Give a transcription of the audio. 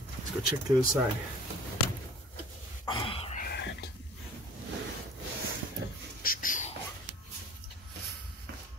Let's go check the other side. All right.